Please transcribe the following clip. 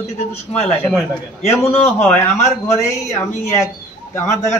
কিন্তু সময় লাগে না। এমনও হয় আমার ঘরেই আমি আমার জায়গা।